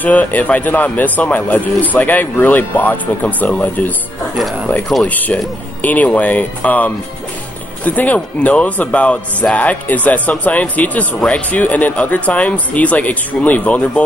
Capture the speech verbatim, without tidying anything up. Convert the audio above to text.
If I did not miss on my ledges, like I really botch when it comes to the ledges. Yeah. Like holy shit. Anyway, um, the thing I notice about Zack is that sometimes he just wrecks you, and then other times he's like extremely vulnerable.